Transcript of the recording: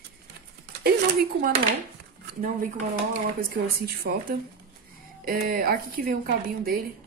Ele não vem com manual. Não vem com manual, é uma coisa que eu senti falta. Aqui que vem o cabinho dele.